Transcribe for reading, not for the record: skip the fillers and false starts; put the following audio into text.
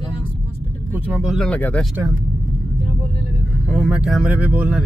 कुछ मैं बोलने लगा था इस टाइम। क्या बोलने लगा था? वो मैं कैमरे पे बोलना।